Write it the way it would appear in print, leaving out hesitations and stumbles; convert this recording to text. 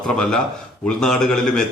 മാത്രമല്ല ഉൾനാടുകളിലും.